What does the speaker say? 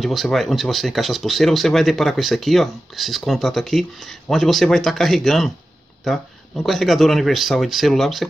Onde você encaixa as pulseiras, você vai deparar com esse aqui, ó, esses contatos aqui, onde você vai estar carregando, tá? Um carregador universal de celular, você